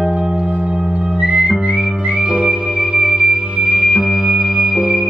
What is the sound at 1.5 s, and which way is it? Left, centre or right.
Music, right.